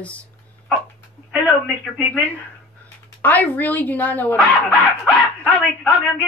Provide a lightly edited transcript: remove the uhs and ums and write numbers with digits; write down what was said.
Oh, hello, Mr. Pigman. I really do not know what happened. Help me, I'm getting.